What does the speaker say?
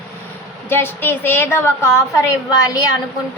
Justice ఏదో ఒక offer ఇవ్వాలి అనుకుంటూ.